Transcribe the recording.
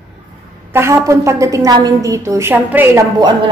Kahapon pagdating namin dito, syempre ilang buwan wala.